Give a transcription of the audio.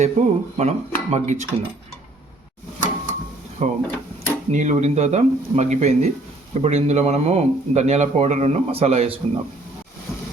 సేపు మనం మగ్గించుకుందాం. సో నీళ్ళు ఊరిన తర్వాత మగ్గిపోయింది. ఇప్పుడు ఇందులో మనము ధనియాల పౌడర్ మసాలా వేసుకుందాం.